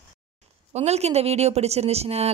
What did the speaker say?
உங்களுக்கு இந்த வீடியோ பிடிச்சிருந்துச்சுன்னா